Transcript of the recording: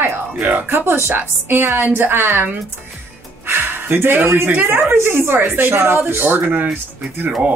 Yeah. A couple of chefs. And they did everything for us. They did all the They organized. They did it all.